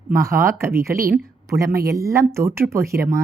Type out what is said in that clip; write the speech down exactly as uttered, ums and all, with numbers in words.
மகா கவிகளின் புலமையெல்லாம் தோற்றுப்போகிற.